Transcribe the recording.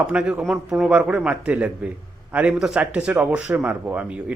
আপনাকে কমন 15 বার করে মারতেই লাগবে। আর এই মতো 4টে সেট অবশ্যই মারবো আমিও।